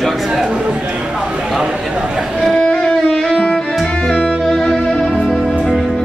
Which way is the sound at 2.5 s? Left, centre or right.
Left.